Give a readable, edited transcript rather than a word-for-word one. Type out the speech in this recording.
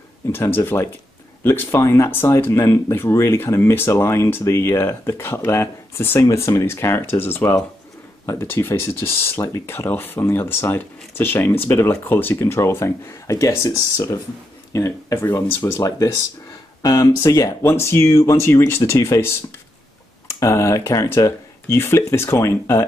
In terms of like, it looks fine that side, and then they've really kind of misaligned the cut there. It's the same with some of these characters as well. Like the Two-Face is just slightly cut off on the other side. It's a shame. It's a bit of like quality control thing. I guess it's sort of, you know, everyone's was like this. So yeah, once you reach the Two-Face character, you flip this coin.